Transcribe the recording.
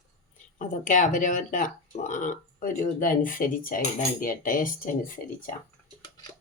അതൊക്കെ അവരവരുടെ ഒരു ഇതനുസരിച്ചാണ് ഇടേണ്ടത്, ടേസ്റ്റ് അനുസരിച്ചാണ്.